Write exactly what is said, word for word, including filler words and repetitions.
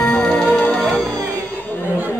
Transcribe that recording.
(no speech)